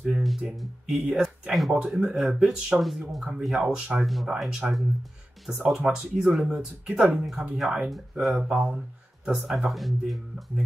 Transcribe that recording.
Wählen den EIS. Die eingebaute Bildstabilisierung können wir hier ausschalten oder einschalten. Das automatische ISO-Limit, Gitterlinien können wir hier einbauen, das einfach in den